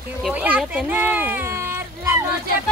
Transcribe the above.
Que voy a tener la noche.